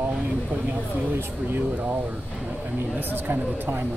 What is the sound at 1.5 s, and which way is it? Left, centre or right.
Speech, right.